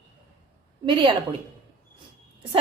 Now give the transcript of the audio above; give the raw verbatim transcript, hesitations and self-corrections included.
మిరియాల పొడి.